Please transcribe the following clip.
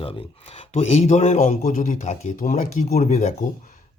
হবে। তো এই ধরনের অঙ্ক যদি থাকে, তোমরা কি করবে দেখো।